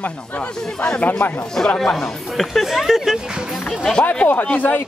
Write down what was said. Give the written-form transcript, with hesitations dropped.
Mais não, vá. Gravando mais não, tô gravando mais não. Vai, porra, diz aí.